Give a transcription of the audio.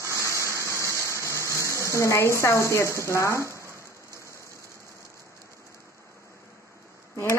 கொஞ்சம் நைஸாக ஊற்றி எடுத்துக்கலாம். மேலே.